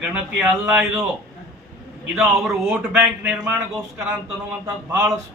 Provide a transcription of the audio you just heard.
ಗಣತಿ ಅಲ್ಲ ಇದು. ಇದು ಅವ್ರ ವೋಟ್ ಬ್ಯಾಂಕ್ ನಿರ್ಮಾಣಕ್ಕೋಸ್ಕರ ಅಂತನ್ನುವಂಥದ್ದು ಬಹಳ.